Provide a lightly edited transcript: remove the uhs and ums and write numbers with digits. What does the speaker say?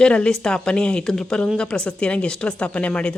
ರಲ್ಲಿ ಸ್ಥಾಪನೆಯಾಯಿತು. ನೃಪತುಂಗ ಪ್ರಶಸ್ತಿಯನ್ನು ಎಷ್ಟರ ಸ್ಥಾಪನೆ ಮಾಡಿದರು?